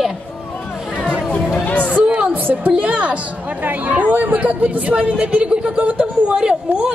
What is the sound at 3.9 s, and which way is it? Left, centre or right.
Speech, right.